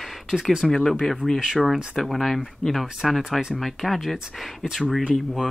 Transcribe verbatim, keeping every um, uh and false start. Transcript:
Just gives me a little bit of reassurance that when I'm, you know, sanitizing my gadgets, it's really working.